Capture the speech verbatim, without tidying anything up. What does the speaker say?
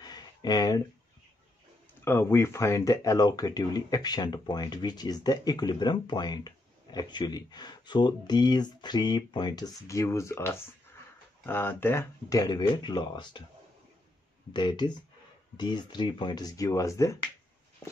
And uh, we find the allocatively efficient point, which is the equilibrium point actually. So these three points gives us uh, the deadweight lost. That is, these three points give us the